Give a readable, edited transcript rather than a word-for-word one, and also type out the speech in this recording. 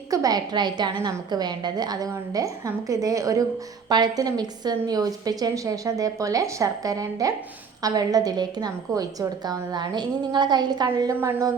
തിക്ക് ബാറ്ററായിട്ടാണ് നമുക്ക് വേണ്ടത്. അതുകൊണ്ട് നമുക്കിതേ ഒരു പഴത്തിൽ മിക്സ് യോജിപ്പിച്ചതിന് ശേഷം അതേപോലെ ശർക്കരേന്റെ ആ വെള്ളത്തിലേക്ക് നമുക്ക് ഒഴിച്ചു കൊടുക്കാവുന്നതാണ്. ഇനി നിങ്ങളെ കയ്യിൽ കല്ലും മണ്ണും.